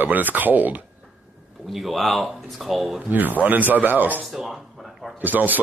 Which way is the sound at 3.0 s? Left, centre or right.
Right.